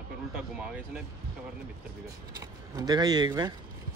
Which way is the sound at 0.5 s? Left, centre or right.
Centre.